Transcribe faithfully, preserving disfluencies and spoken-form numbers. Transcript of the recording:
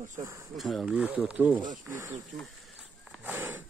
Ali nije to to. Baš nije to tu.